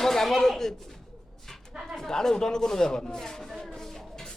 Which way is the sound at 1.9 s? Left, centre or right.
Centre.